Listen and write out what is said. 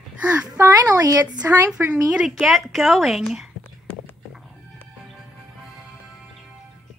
Finally, it's time for me to get going.